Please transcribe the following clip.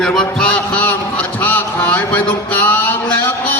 วัดท่าข้ามกระชากหายไปตรงกลางแล้วก็